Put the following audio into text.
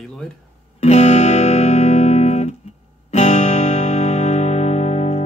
Lloyd.